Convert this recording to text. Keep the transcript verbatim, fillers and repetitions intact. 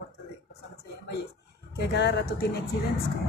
Puerto de los Olmos allá en Valles, que a cada rato tiene accidentes, como